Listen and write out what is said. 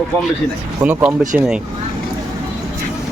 কম বেশি নাই। কোনো কম বেশি নেই।